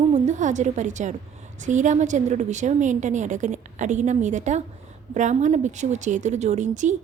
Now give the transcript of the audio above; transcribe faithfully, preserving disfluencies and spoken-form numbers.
ముందు హాజరుపరిచాడు. శ్రీరామచంద్రుడు విషయం ఏంటని అడగ అడిగిన మీదట బ్రాహ్మణ భిక్షువు చేతులు జోడించి.